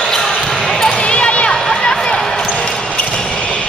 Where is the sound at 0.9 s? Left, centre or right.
Left.